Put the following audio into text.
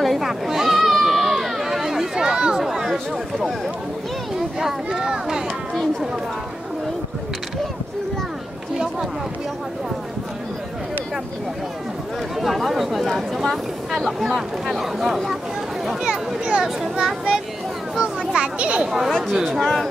了一大块。你说，你说。进去了吧？没进去了。不要花票，不要花票。姥姥会回来，行吗？太冷了，太冷了。这个什么飞不咋地？跑了几圈？